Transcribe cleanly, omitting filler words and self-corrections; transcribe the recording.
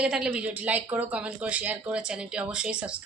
থাকলে ভিডিওটি লাইক করো, কমেন্ট করো, শেয়ার করো, চ্যানেলটি অবশ্যই সাবস্ক্রাইব।